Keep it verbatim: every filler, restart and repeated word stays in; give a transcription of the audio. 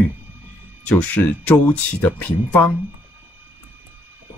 就是周期的平方。